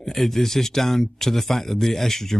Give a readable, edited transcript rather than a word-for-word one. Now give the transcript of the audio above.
Is this down to the fact that the estrogen